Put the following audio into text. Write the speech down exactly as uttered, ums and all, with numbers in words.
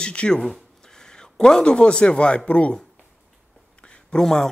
Resistivo. Quando você vai para uma